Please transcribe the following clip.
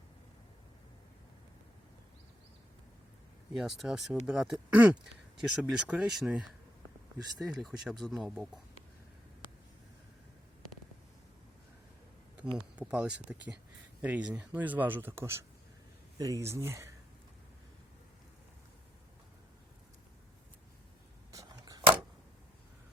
Я старався вибирати ті, що більш коричневі, більш стиглі, хоча б з одного боку. Тому попалися такі різні. Ну і зважу також різні. Так.